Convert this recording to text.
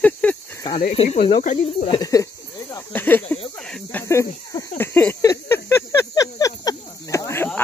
Cara, aqui, pois não cai de buraco.